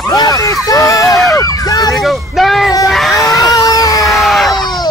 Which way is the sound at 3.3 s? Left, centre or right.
Left.